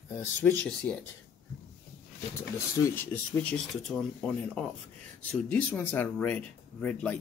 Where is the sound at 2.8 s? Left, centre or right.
Centre.